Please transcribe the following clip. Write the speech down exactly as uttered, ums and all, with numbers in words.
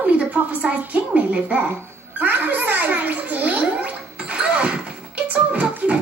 Only the prophesied king may live there. Prophesied king? It's all documented.